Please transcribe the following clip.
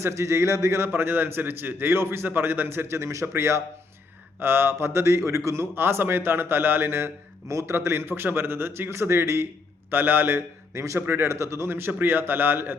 ജയിലധികൃതർ പറഞ്ഞതനുസരിച്ച്, jail officer പറഞ്ഞതനുസരിച്ച് നിമിഷപ്രിയ പദ്ധതി ഒരുക്കുന്നു. ആ സമയത്താണ് തലാലിന് മൂത്രത്തിൽ ഇൻഫെക്ഷൻ വരുന്നത്. ചികിത്സ തേടി തലാല് നിമിഷപ്രിയയുടെ അടുത്തെത്തുന്നു. നിമിഷപ്രിയ